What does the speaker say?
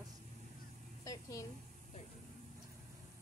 13, 13.